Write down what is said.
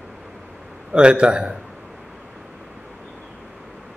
रहता है।